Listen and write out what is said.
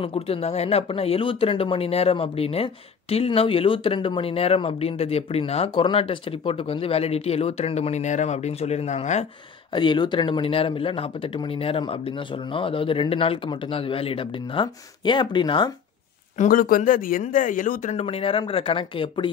கொடுத்துருந்தாங்க. என்ன அப்படின்னா 72 மணி நேரம் அப்படின்னு. டில் now 72 மணி நேரம் அப்படின்றது எப்படின்னா, கொரோனா டெஸ்ட் ரிப்போர்ட்டுக்கு வந்து வேலிடிட்டி 72 மணி நேரம் அப்படின்னு சொல்லியிருந்தாங்க. அது 72 மணி நேரம் இல்லை, 48 மணி நேரம் அப்படின்னு தான் சொல்லணும். அதாவது 2 நாளுக்கு மட்டும்தான் அது வேலிட் அப்படின்னா. ஏன் அப்படின்னா உங்களுக்கு வந்து அது எந்த 72 மணி நேரம்ன்ற கணக்கு எப்படி